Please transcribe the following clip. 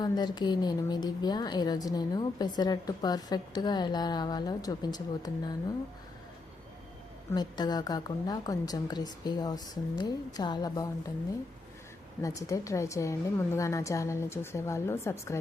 అందరికీ, నేను మీ దివ్య. ఈరోజు నేను పెసరట్టు పర్ఫెక్ట్గా ఎలా రావాలో చూపించబోతున్నాను. మెత్తగా కాకుండా కొంచెం క్రిస్పీగా వస్తుంది, చాలా బాగుంటుంది. నచ్చితే ట్రై చేయండి. ముందుగా నా ఛానల్ని చూసేవాళ్ళు సబ్స్క్రైబ్.